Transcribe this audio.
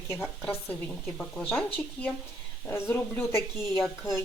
Такий красивенький баклажанчик є. Зроблю такі, як